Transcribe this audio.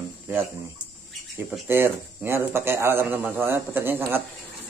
Lihat ini si petir. Ini harus pakai alat teman-teman, soalnya petirnya sangat.